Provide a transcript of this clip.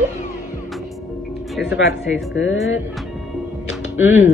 It's about to taste good.